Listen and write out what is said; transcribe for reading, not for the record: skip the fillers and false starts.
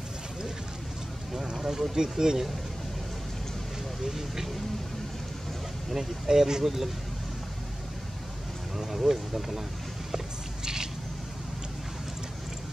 ដល់ក៏ជឿឃើញនេះអែមរួចលឹងហើយតាមតាណា។